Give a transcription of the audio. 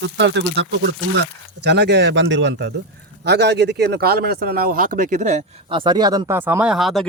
ಸುತ್ತಳತೆಗಳು ದಪ್ಪ ಕೂಡ ತುಂಬ ಚೆನ್ನಾಗೇ ಬಂದಿರುವಂಥದ್ದು. ಹಾಗಾಗಿ ಇದಕ್ಕೆ ಇನ್ನು ಕಾಳುಮೆಣಸನ್ನು ನಾವು ಹಾಕಬೇಕಿದ್ರೆ ಆ ಸರಿಯಾದಂಥ ಸಮಯ ಆದಾಗ.